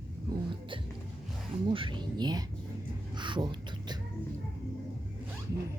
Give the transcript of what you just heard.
От. А може і ні. Що тут?